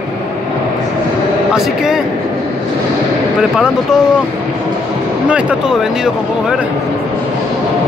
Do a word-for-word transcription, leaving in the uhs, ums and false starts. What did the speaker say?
Así que, preparando todo. No está todo vendido, como podemos ver.